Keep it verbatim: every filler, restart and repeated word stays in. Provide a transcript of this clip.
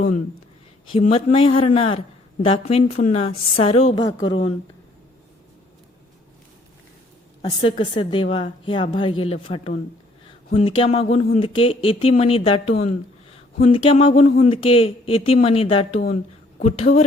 हिम्मत नाही हरणार, दाखवेन पुन्हा सारं उभा करून. असं कसं देवा हे आभाळ गेलं फाटून. हुंदक्या मागून हुंदके येती मनी दाटून, हुंदक्या मागून हुंदके येती मनी दाटून, कुठवर.